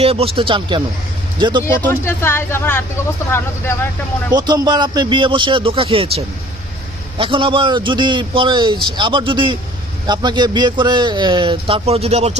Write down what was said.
বিয়ে বসতে চান কেন? যেহেতু প্রথম বিয়ে বসতে চাই যে আমার আর্থিক অবস্থা ভালো না, যদি আমার একটা মনে প্রথমবার আপনি বিয়ে বসে ধোকা খেয়েছেন, এখন আবার যদি পরে আবার যদি আপনাকে বিয়ে করে তারপরে যদি আবার।